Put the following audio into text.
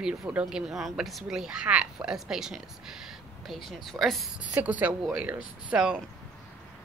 Beautiful, don't get me wrong, but it's really hot for us patients, for us sickle cell warriors. So.